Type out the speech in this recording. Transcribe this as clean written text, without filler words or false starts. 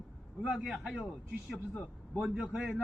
응하게 하여 주시옵소서. 먼저 그의.